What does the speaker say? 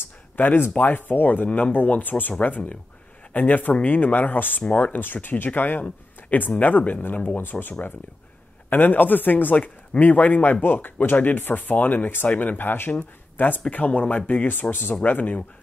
That is by far the number one source of revenue. And yet for me, no matter how smart and strategic I am, it's never been the number one source of revenue. And then other things like me writing my book, which I did for fun and excitement and passion, that's become one of my biggest sources of revenue.